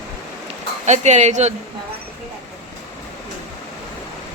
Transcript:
અત્યારે જો.